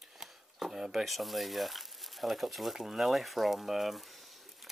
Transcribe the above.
Based on the helicopter Little Nellie from